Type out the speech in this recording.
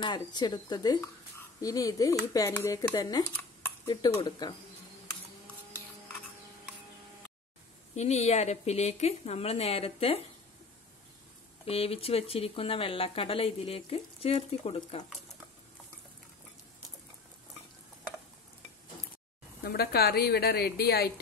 അരച്ചെടുത്തത്. ഇനി ഇത് ഈ പാനിലേക്ക് തന്നെ ഇട്ട് കൊടുക്കാം. ഇനി ഈ അരപ്പിലേക്ക് നമ്മൾ നേരത്തെ വേവിച്ച് വെച്ചിരിക്കുന്ന വെള്ളക്കടല ഇതിലേക്ക് ചേർത്തി കൊടുക്കാം. നമ്മുടെ കറി ഇവിടെ റെഡി ആയിട്ട്.